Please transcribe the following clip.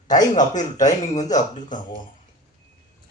Time அப்படி இருக்கும், timing வந்து அப்படி இருக்கும் போகணும்.